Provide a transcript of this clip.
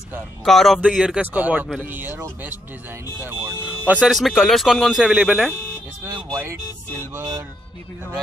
Car of the year का इसको award मिला। ईयर और बेस्ट डिजाइन का अवार्ड। और सर इसमें कलर्स कौन कौन से अवेलेबल हैं? इसमें व्हाइट, सिल्वर,